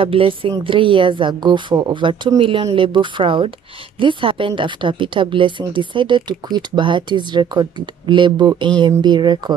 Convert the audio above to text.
Blessing 3 years ago for over 2 million label fraud. This happened after Peter Blessing decided to quit Bahati's record label EMB Records.